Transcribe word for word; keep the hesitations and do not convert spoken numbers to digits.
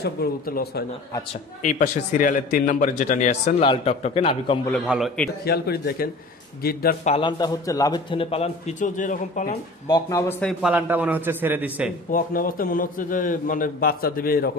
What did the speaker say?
সব গরুতে লস হয় না। আচ্ছা, এই পাশে সিরিয়ালের তিন নম্বরে যেটা নিয়ে আসছেন লাল টকটকে নাভি কম্বলে ভালো, এটা খেয়াল করে দেখেন গিড্ডার পালানটা হচ্ছে লাভের থেনে পালান, পিছু যেরকম পালান, বকনা অবস্থায় পালানটা মনে হচ্ছে ছেড়ে দিছে। বকনা অবস্থায় মনে হচ্ছে যে মানে বাচ্চা দিবে এরকম।